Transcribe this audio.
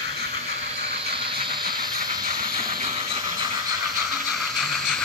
(no speech)